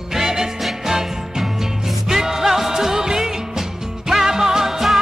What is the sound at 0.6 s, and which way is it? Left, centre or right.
Music, centre.